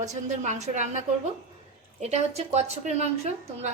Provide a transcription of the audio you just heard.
পছন্দের মাংস রান্না করব। এটা হচ্ছে কচ্ছপের মাংস। তোমরা।